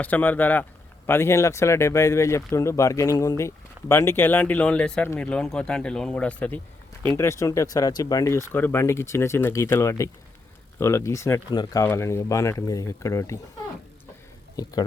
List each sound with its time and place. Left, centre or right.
0.0 s speech: centre
14.5 s speech: centre